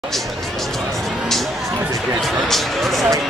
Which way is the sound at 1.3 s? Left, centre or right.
Centre.